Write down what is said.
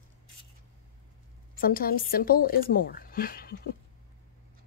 Sometimes simple is more.